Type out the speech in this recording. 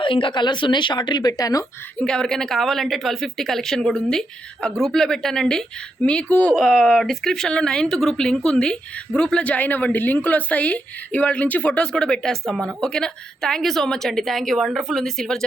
ఇంకా కలర్స్ ఉన్నాయి, short reel పెట్టాను. ఇంకా ఎవరికైనా కావాలంటే 1250 కలెక్షన్ కూడా ఉంది, ఆ గ్రూప్లో పెట్టానండి. మీకు డిస్క్రిప్షన్లో 9th group link ఉంది, గ్రూప్లో జాయిన్ అవ్వండి, లింకులు వస్తాయి. ఇవాళ నుంచి ఫొటోస్ కూడా పెట్టేస్తాం మనం, ఓకేనా? Thank you so much అండి, thank you. Wonderful ఉంది సిల్వర్.